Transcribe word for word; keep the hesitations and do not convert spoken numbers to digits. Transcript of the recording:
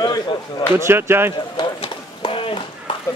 Good shot, James.